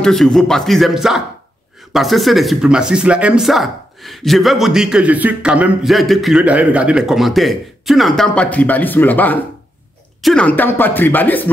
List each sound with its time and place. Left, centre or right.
0.0 s speech: centre